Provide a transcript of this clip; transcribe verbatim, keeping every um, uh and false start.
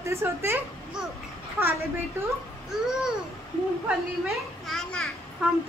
सोते खा ले बेटू मूंगफली में हम।